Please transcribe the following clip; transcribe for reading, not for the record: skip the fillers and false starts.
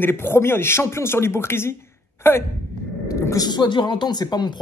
On est les premiers, on est champions sur l'hypocrisie. Ouais. Donc que ce soit dur à entendre, c'est pas mon problème.